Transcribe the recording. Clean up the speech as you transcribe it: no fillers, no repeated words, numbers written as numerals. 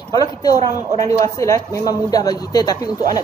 Kalau kita orang dewasa lah memang mudah bagi kita, tapi untuk anak